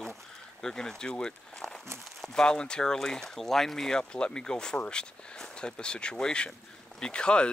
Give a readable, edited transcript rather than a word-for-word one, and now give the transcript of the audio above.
They're going to do it voluntarily, line me up, let me go first type of situation. Because